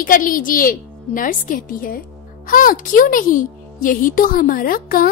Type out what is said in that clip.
कर लीजिए। नर्स कहती है, हाँ क्यों नहीं, यही तो हमारा काम।